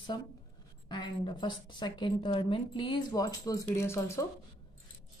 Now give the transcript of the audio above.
And first, second, third main, please watch those videos also.